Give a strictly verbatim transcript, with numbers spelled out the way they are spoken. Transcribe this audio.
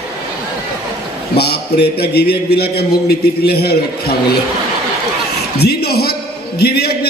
বাপৰে, এতিয়া গিৰিয়েকবিলাকে মোক নিপিটিলেহে ৰক্ষা বোলে। যি নহওক, গিৰিয়েক।